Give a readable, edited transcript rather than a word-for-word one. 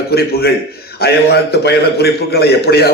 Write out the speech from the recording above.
குறிப்புகள், அயல்நாட்டு பயண குறிப்புகளை எப்படியாவது.